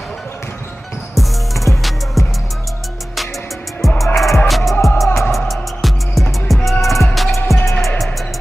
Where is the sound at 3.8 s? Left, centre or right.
Centre.